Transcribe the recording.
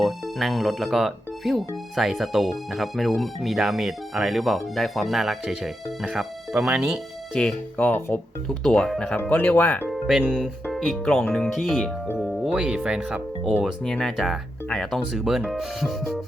นั่งรถแล้วก็ฟิวใส่ศัตรูนะครับ ไม่รู้มี damage อะไรหรือเปล่า ได้ความน่ารักเฉยๆนะครับ ประมาณนี้โอเคก็ครบทุกตัวนะครับ ก็เรียกว่าเป็นอีกกล่องหนึ่งที่ โอ้ยแฟนคลับโอสเนี่ยน่าจะอาจจะต้องซื้อเบิ้ล